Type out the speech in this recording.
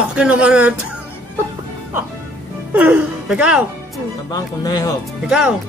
Akin naman ito. Ikaw! Tabang kuneho. Ikaw!